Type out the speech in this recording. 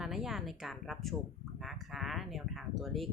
ารณญาณในการรับชมนะคะ แนวทางตัวเลข